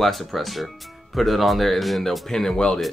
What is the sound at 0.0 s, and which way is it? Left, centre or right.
Speech, centre.